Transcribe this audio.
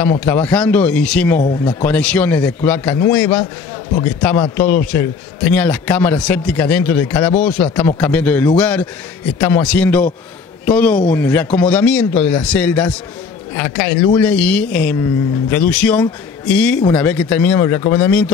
Estamos trabajando, hicimos unas conexiones de cloaca nueva, porque estaban todos, tenían las cámaras sépticas dentro del calabozo, las estamos cambiando de lugar, estamos haciendo todo un reacomodamiento de las celdas acá en Lule y en Reducción, y una vez que terminamos el reacomodamiento.